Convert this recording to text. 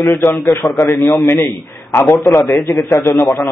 জনকে সরকারি নিয়ম মেনেই আগরতলাতে চিকিৎসার জন্য পাঠানো।